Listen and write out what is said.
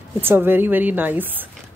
It's a very, very nice.